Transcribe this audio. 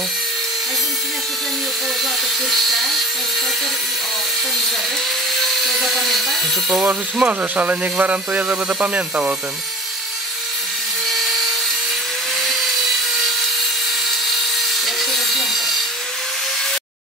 Jakbym ci na siedzeniu położyła tę kurtkę, ten sweter i o ten grzebek, to zapamiętasz? Znaczy położyć możesz, ale nie gwarantuję, że będę pamiętał o tym. Jak to rozwiązać?